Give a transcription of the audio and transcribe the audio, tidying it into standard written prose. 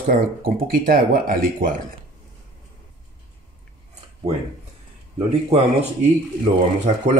Con poquita agua a licuarlo. Bueno, lo licuamos y lo vamos a colar.